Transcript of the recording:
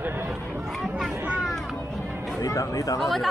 你等你等。我會。